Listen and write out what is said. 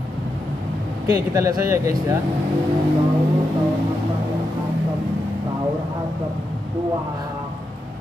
Oke, kita lihat saja guys ya. Sahur, sahur apa yang asam? Sahur asam tuak.